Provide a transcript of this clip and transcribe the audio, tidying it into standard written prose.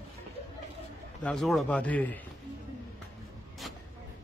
دا زوړ آبادی.